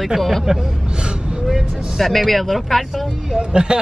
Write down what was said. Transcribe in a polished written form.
Cool. That made me a little prideful.